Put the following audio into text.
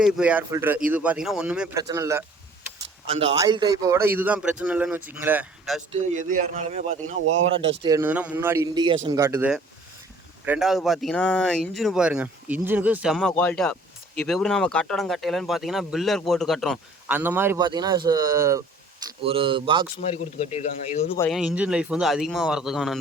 Type air filter இது பார்த்தீங்கன்னா ஒன்றுமே பிரச்சனை இல்லை. அந்த ஆயில் டைப்பை விட இதுதான் பிரச்சனை இல்லைன்னு வச்சுக்கோங்களேன். டஸ்ட்டு எது ஏறினாலுமே பார்த்தீங்கன்னா ஓவராக டஸ்ட்டு ஏறினதுன்னா முன்னாடி இண்டிகேஷன் காட்டுது. ரெண்டாவது பார்த்தீங்கன்னா இன்ஜினு பாருங்கள், இன்ஜினுக்கு செம்ம குவாலிட்டியாக. இப்போ எப்படி நம்ம கட்டடம் கட்டையிலன்னு பார்த்தீங்கன்னா பில்லர் போட்டு கட்டுறோம், அந்த மாதிரி பார்த்தீங்கன்னா ஒரு பாக்ஸ் மாதிரி கொடுத்து கட்டியிருக்காங்க. இது வந்து பார்த்தீங்கன்னா இன்ஜின் லைஃப் வந்து அதிகமாக வரதுக்கான.